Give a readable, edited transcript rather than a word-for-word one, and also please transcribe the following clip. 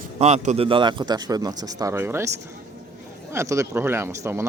А туди далеко теж видно, це староєврейська. А туди прогуляємось, тому.